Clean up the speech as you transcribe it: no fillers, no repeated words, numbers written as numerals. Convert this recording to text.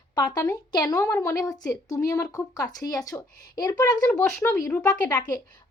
পাতামে কেন আমার মনে হচ্ছে তুমি আমার খুব কাছেই আছো। এরপর একজন বৈষ্ণবী রূপাকে ডাকে।